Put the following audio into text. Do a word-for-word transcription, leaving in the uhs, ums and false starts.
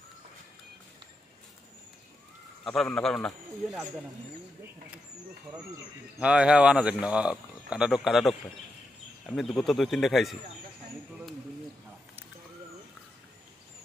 পারবেন না, পারবেন না। হ্যাঁ হ্যাঁ, আনা যাবে না, কাটা ডোক কাটা ডোক। আপনি গত দুই তিনটে খাইছি।